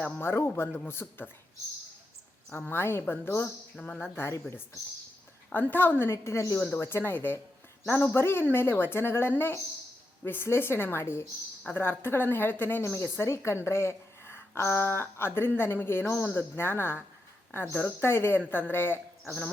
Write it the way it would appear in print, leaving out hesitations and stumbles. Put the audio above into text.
ಆ ಮರುವು ಬಂದು ಮುಸುಕ್ತದೆ, ಆ ಮಾಯೆ ಬಂದು ನಮ್ಮನ್ನು ದಾರಿ ಬಿಡಿಸ್ತದೆ. ಅಂಥ ಒಂದು ನಿಟ್ಟಿನಲ್ಲಿ ಒಂದು ವಚನ ಇದೆ. ನಾನು ಬರೀ ಇನ್ಮೇಲೆ ವಚನಗಳನ್ನೇ ವಿಶ್ಲೇಷಣೆ ಮಾಡಿ ಅದರ ಅರ್ಥಗಳನ್ನು ಹೇಳ್ತೇನೆ. ನಿಮಗೆ ಸರಿ ಕಂಡರೆ, ಅದರಿಂದ ನಿಮಗೆ ಏನೋ ಒಂದು ಜ್ಞಾನ ದೊರಕ್ತಾ ಇದೆ ಅಂತಂದರೆ ಅದನ್ನು.